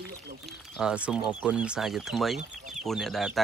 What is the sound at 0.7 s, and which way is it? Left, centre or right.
Speech, centre.